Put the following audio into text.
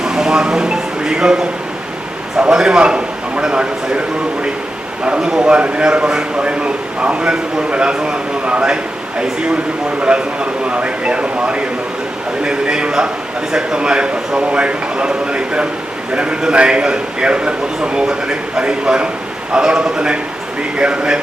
അമ്മമാർക്കും സ്ത്രീകൾക്കും സഹോദരിമാർക്കും നമ്മുടെ നാട്ടിൽ ധൈര്യത്തോടു കൂടി നടന്നു പോകാൻ, എന്തിനേറെ പറയുന്നു, ആംബുലൻസ് പോലും ബലാത്സംഗം നടത്തുന്ന നാടായി, ICU യൂണിറ്റിൽ പോലും ബലാത്സംഗം നടത്തുന്ന നാടായി കേരളം മാറി എന്നുള്ളത് അതിനെതിരെയുള്ള അതിശക്തമായ പ്രക്ഷോഭമായിട്ടും അതോടൊപ്പം തന്നെ ഇത്തരം ജനവിരുദ്ധ നയങ്ങൾ കേരളത്തിലെ പൊതുസമൂഹത്തിൽ അറിയിക്കുവാനും അതോടൊപ്പം തന്നെ കേരളത്തിലെ.